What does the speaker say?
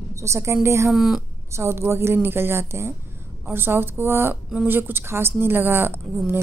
So second day हम south Goa के लिए निकल जाते हैं और साउथ गोवा में मुझे कुछ खास नहीं लगा घूमने।